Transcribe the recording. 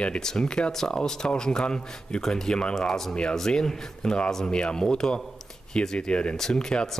Die Zündkerze austauschen kann. Ihr könnt hier meinen Rasenmäher sehen, den Rasenmähermotor. Hier seht ihr den Zündkerzen.